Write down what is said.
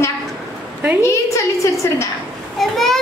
சொல்லி சிரிச்சிருங்க.